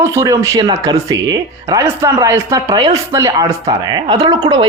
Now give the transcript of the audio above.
ಸೂರ್ಯವಂಶಿಯನ್ನ ಕರೆಸಿ ರಾಜಸ್ಥಾನ್ ರಾಯಲ್ಸ್ ನ ಟ್ರಯಲ್ಸ್ ನಲ್ಲಿ ಆಡಿಸ್ತಾರೆ. ಅದರಲ್ಲೂ ಕೂಡ.